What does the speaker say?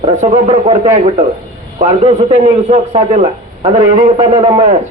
ರಸಗೊಬ್ಬರ ಕೊರತೆ ಆಗ್ಬಿಟ್ಟದ. ಅದು ಸುತ್ತ ನೀಗಿಸೋಕ್ ಸಾಧ್ಯ ಇಲ್ಲ. ಅಂದ್ರೆ ಇದೀಗ ತಾನೇ ನಮ್ಮ.